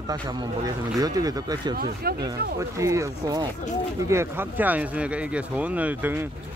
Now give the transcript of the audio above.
다시 한번 보겠습니다. 이쪽에도 끝이 없어요. 예, 끝이 없고 이게 각자 아니습니까? 이게 소원을 등.